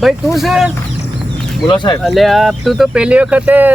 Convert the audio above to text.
ભાઈ, તું છે? બોલો સાહેબ. અલે, આ તું તો પેલી વખતે.